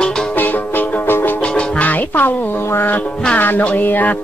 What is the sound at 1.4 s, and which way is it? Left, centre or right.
Music, centre.